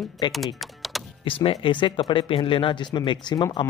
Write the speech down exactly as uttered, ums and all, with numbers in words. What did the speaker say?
Technique. इसमें ऐसे कपड़े पहन लेना जिसमें मैक्सिमम।